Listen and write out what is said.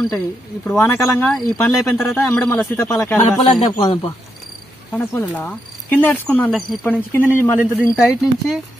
ఉంటాయి. ఇప్పుడు వానాకాలంగా ఈ పనులు అయిపోయిన తర్వాత ఎమ్మడే మళ్ళీ సీతాఫలకాయలు. మన పొలం తెప్పుకోదాం. మన పొలంలా కింద ఏడ్చుకుందాంలే. ఇప్పటి నుంచి కింద నుంచి మళ్ళీ ఇంత దీని టైట్ నుంచి.